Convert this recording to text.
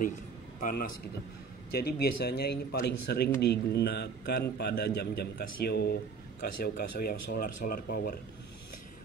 Panas gitu. Jadi biasanya ini paling sering digunakan pada jam-jam Casio yang solar power.